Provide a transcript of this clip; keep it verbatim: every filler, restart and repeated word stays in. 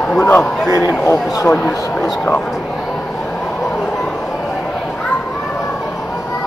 Would not fit in of Soyuz spacecraft.